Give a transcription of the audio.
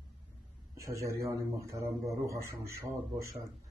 Шаҷариёни муҳтарамро рӯҳашон шод бошад.